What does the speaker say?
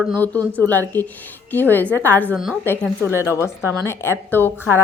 নতুন চুল আর কি কি হয়েছে তার জন্য। দেখেন চুলের অবস্থা মানে এত খারাপ।